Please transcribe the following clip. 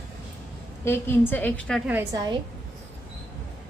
1 inch extra ठेवायचा आहे.